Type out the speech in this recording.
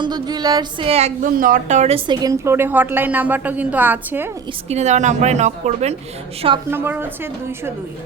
জুয়েলার্সে একদম নর্থ টাওয়ারের সেকেন্ড ফ্লোরে। হটলাইন নাম্বারটাও কিন্তু আছে, স্ক্রিনে দেওয়া নাম্বারে নক করবেন। শপ নম্বর হচ্ছে 202।